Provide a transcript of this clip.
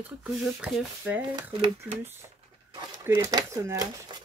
Le truc que je préfère le plus que les personnages.